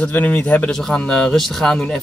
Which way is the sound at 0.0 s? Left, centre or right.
Left.